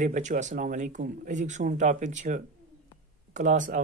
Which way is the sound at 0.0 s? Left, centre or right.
Right.